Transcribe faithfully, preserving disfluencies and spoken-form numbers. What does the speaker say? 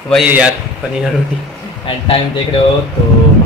वही है यार पनीर और रोटी। एंड टाइम देख रहे हो तो।